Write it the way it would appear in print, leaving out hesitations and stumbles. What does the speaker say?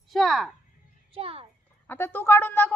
4. 4. आता तू काढून दाखव.